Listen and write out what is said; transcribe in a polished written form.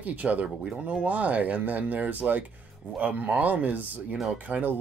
Each other, but we don't know why. And then there's like a mom is, you know, kind of